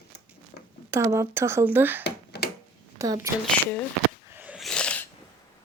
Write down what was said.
Tamam, takıldı. Tamam, çalışıyor.